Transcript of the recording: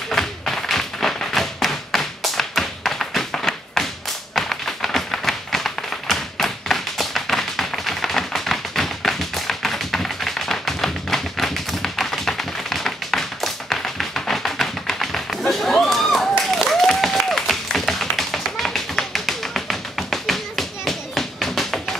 (no speech)